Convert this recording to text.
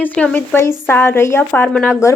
Shri Amitbhai Shah Raiya ફાર્મના.